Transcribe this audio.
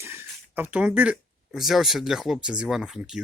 Автомобіль взявся для хлопця з Івано-Франківська.